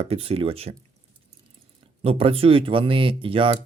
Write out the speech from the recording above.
Підсилювачі. Ну, працюють вони як.